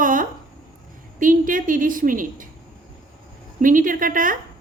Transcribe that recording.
3টে 30 মিনিট, মিনিটের কাঁটা।